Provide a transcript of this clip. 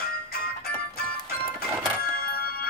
(no speech)